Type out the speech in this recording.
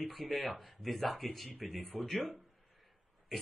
Primaire des archétypes et des faux dieux. Et